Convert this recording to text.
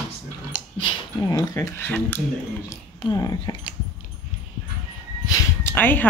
Oh, okay. So we clean the engine. Oh, okay. I